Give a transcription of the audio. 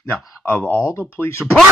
Now, of all the police departments.